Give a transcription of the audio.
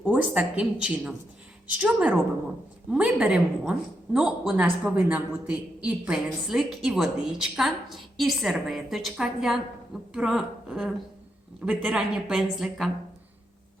Ось таким чином. Що ми робимо? Ми беремо, ну, у нас повинна бути і пензлик, і водичка, і серветочка для витирання пензлика.